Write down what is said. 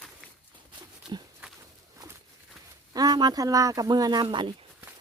มาธันวากับเมื่อนำบัดนี้